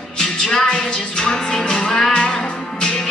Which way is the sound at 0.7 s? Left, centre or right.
Centre.